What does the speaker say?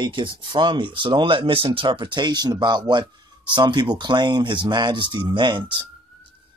Taketh from you. So don't let misinterpretation about what some people claim His Majesty meant.